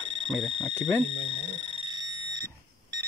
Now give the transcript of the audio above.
Miren, aquí ven.